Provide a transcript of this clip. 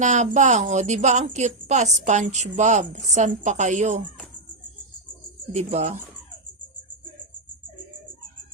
Nabang. O, di ba ang cute pa, SpongeBob. San pa kayo? Di ba?